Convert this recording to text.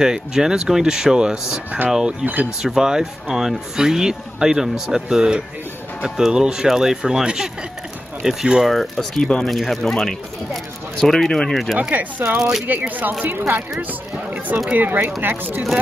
Okay, Jen is going to show us how you can survive on free items at the little chalet for lunch if you are a ski bum and you have no money. So what are we doing here, Jen? Okay, so you get your saltine crackers. It's located right next to the